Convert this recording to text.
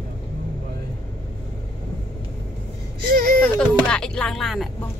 មើលអាអិចឡើងឡានបង។